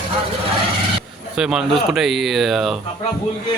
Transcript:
So మనం చూసుకుంటే ఈ.